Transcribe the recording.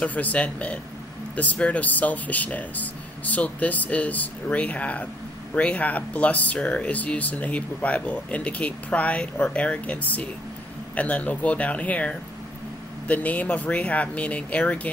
Of resentment, the spirit of selfishness. So this is Rahab. Rahab, bluster, is used in the Hebrew Bible, indicate pride or arrogancy. And then we'll go down here. The name of Rahab meaning arrogant.